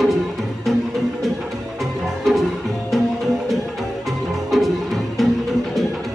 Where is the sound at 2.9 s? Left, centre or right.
Centre.